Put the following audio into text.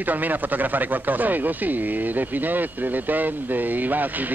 Almeno a fotografare qualcosa? Beh, così, le finestre, le tende, i vasi di